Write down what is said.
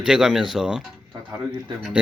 돼가면서 다 다르기 때문에.